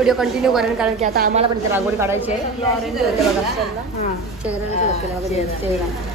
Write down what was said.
Video continue करेन, कारण की आता आम्हाला पण इथे रांगोळी काढायची आहे. इथे बघा, चेहरा केला बघा, चेहरा.